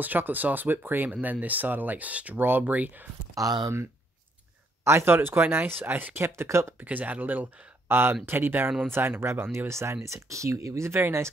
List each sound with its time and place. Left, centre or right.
0.0 s speech: right
3.4 s speech: right
4.8 s speech: right
6.1 s speech: right
6.8 s speech: right
7.9 s speech: right
10.0 s speech: right